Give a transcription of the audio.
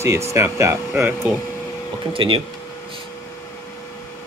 See, it snapped out. All right, cool. We'll continue.